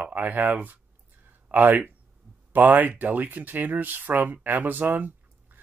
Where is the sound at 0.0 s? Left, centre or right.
Right.